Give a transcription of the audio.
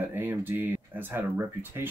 AMD has had a reputation.